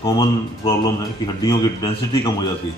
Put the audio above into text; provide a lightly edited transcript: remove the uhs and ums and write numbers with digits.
Common problem है कि हड्डियों की डेंसिटी कम हो जाती है।